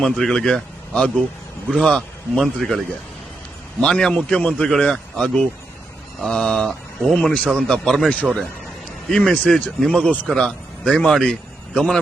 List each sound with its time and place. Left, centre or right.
0.0 s a man's voice: centre